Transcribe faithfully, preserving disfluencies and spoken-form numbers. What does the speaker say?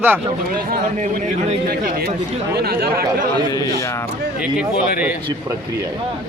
निर्णय घेतला असा देखील ही सततची प्रक्रिया आहे.